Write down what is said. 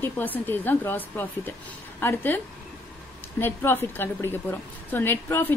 20% தான் gross profit. அடுத்து net profit கண்டுபிடிக்க போறோம். So net profit.